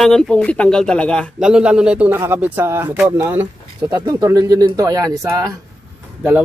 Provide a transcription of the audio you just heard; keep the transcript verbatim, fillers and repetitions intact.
Kailangan pong ditanggal talaga. Lalo-lalo na itong nakakabit sa motor na ano. So tatlong tornilyo nito, ayan, isa, dalawa.